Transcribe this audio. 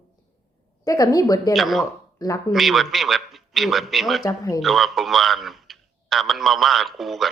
แต่ก็มีเบิดเด้ล่ะเนาะหลักหนึ่ง มีเบิด มีเบิด มีเบิด มีเบิด จับให้ แต่ว่าผมว่าถ้ามันมาคู่กั